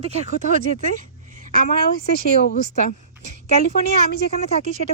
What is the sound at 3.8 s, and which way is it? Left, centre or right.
Speech, right.